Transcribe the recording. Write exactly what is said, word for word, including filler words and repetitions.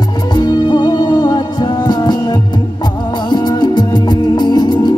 वो अचानक आ गई।